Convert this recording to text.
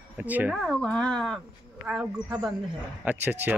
अच्छा। वो ना वहाँ गुफा बंद है। अच्छा।